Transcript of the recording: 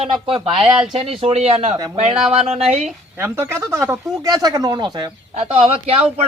કોઈ ભાઈ હાલ છે નહીં છોડી અને પરણાવવાનો નહીં. એમ તો કહેતો હતો, આ તો તું કે છે કે નોનો છે એમ. આ તો હવે ક્યાં પડે.